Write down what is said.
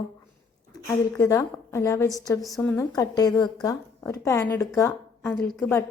അതിലേക്ക് ഇതാ എല്ലാ വെജിറ്റബിൾസും ഒന്ന് കട്ട് ചെയ്ത് വെക്കുക. ഒരു പാൻ എടുക്കുക, അതിലേക്ക് ബട്ടർ.